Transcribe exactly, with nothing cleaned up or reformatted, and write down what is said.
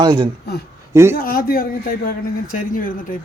Engine. ആ, ഇത് ആദ്യം ഇറങ്ങിയ ടൈപ്പ് ആക്കണം, ഇങ്ങനെ ചരിഞ്ഞ് വരുന്ന ടൈപ്പ്.